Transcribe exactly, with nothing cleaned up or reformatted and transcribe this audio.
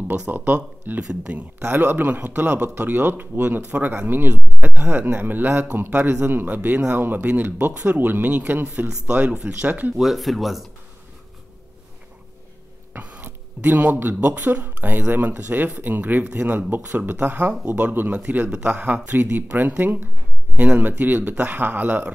البساطة اللي في الدنيا. تعالوا قبل ما نحط لها بطاريات ونتفرج على ال menus بتاعتها نعمل لها comparison ما بينها وما بين البوكسر والمينيكن في ال style وفي الشكل وفي الوزن. دي ال mod البوكسر اهي زي ما انت شايف engraved هنا البوكسر بتاعها، وبرده ال material بتاعها ثري دي printing. هنا ال material بتاعها على.